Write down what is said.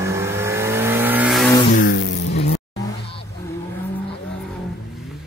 (no speech)